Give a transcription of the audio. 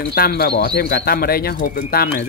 Đựng tăm và bỏ thêm cả tăm vào đây nhá, hộp đựng tăm này.